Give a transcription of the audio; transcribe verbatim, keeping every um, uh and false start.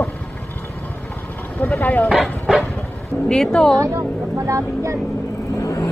Saan ba tayo? Dito. Tayo, mas malapit yan.